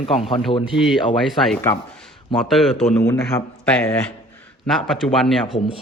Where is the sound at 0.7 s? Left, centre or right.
Centre.